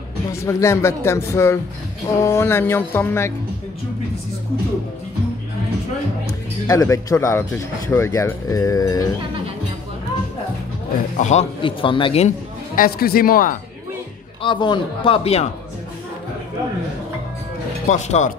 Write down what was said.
Azt meg nem vettem föl. Ó, nem nyomtam meg. Előbb egy csodálatos kis hölgyel. Aha, itt van megint. Excusez-moi. Avon pas bien. Pastart.